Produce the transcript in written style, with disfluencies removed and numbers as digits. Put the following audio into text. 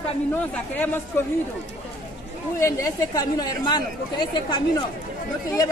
Caminosa que hemos cogido. Huyen de ese camino, hermano, porque ese camino no te lleva.